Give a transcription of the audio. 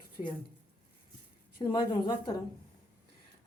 Tutuyor yani. Şimdi maydanozu aktaralım.